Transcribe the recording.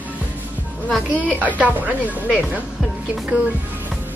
Và cái ở trong của nó nhìn cũng đẹp nữa, hình kim cương.